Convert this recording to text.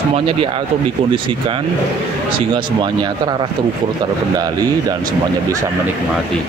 Semuanya diatur, dikondisikan sehingga semuanya terarah, terukur, terkendali, dan semuanya bisa menikmati.